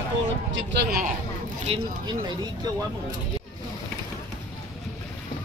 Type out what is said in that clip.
这阵吼，𪜶美丽叫我问。